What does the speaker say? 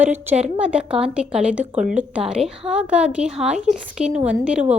ಚರ್ಮದ ಕಾಂತಿ ಕಳೆದುಕೊಳ್ಳುತ್ತಾರೆ. ಹಾಗಾಗಿ ಆಯಿಲ್ ಸ್ಕಿನ್ ಹೊಂದಿರುವ.